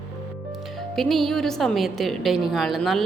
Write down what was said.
പിന്നെ ഈ ഒരു സമയത്ത് ഡൈനിങ് ഹാളിൽ നല്ല